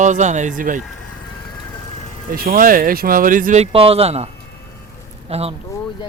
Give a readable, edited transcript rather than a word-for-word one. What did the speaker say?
পাওয়া যায় না ইজি বাইক এই সময় আবার ইজি বাইক পাওয়া যায় না এখন।